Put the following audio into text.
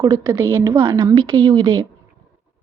ಕೊಡುತ್ತದೆ ಎನ್ನುವ ನಂಬಿಕೆಯೂ ಇದೆ.